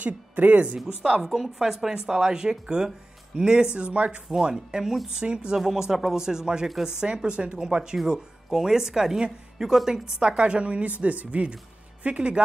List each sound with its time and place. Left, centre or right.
0.0 s speech: right
0.7 s a woman's voice: centre
4.3 s a woman's voice: centre
5.3 s a woman's voice: right
5.6 s a woman's voice: centre; by 12.4 s right